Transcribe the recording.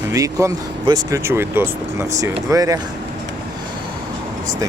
Вікон, безключовий доступ на всіх дверях. Ось.